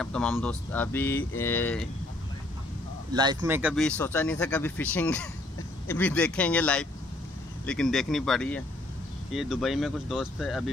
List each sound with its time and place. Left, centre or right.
0.0 s speech: centre
3.1 s speech: centre